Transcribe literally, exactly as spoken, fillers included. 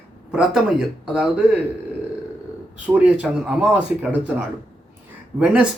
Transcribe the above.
பிரதமையில், அதாவது சூரிய சந்திரன் அமாவாசைக்கு அடுத்த நாளும், வெனஸ்டே.